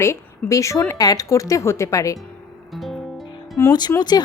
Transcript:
বেসন add করতে হতে পারে। মুচমুচে।